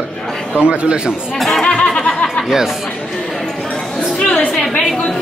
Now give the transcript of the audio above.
Congratulations. Yes. It's true, it's a very good.